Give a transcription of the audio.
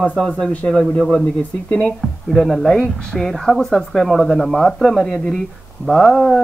ಹೊಸ ಹೊಸ ವಿಷಯಗಳ ವಿಡಿಯೋಗಳೊಂದಿಗೆ ಸಿಗ್ತೀನಿ. ವಿಡಿಯೋನ ಲೈಕ್, ಶೇರ್ ಹಾಗೂ ಸಬ್ಸ್ಕ್ರೈಬ್ ಮಾಡೋದನ್ನು ಮಾತ್ರ ಮರೆಯದಿರಿ. ಬಾಯ್.